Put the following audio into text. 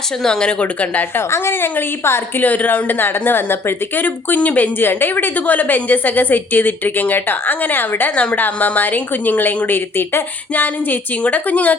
കാശൊന്നും അങ്ങനെ കൊടുക്കണ്ട കേട്ടോ. അങ്ങനെ ഞങ്ങൾ ഈ പാർക്കിൽ ഒരു റൗണ്ട് നടന്ന് വന്നപ്പോഴത്തേക്ക് ഒരു കുഞ്ഞു ബെഞ്ച് കണ്ട്. ഇവിടെ ഇതുപോലെ ബെഞ്ചസ് ഒക്കെ സെറ്റ് ചെയ്തിട്ടിരിക്കും കേട്ടോ. അങ്ങനെ അവിടെ നമ്മുടെ അമ്മമാരെയും കുഞ്ഞുങ്ങളെയും കൂടി ഇരുത്തിയിട്ട് ഞാനും ചേച്ചിയും കൂടെ കുഞ്ഞുങ്ങൾക്ക്